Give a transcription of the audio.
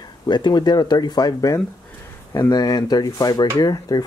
I think we did a 35 bend, and then 35 right here, 35.